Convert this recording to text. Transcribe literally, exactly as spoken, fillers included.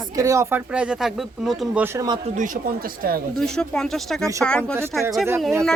আজকের এই অফার প্রাইসে থাকবে নতুন বছরের মাত্র দুইশো পঞ্চাশ টাকা গজে। দুইশো পঞ্চাশ টাকা পার গজে থাকছে এবং ওড়না।